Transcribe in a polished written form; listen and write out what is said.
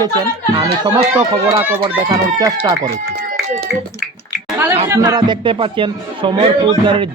আমি সমস্ত খবরাখবর দেখানোর চেষ্টা করেছি। আপনারা দেখতে পাচ্ছেন সমর পোদ্দারের।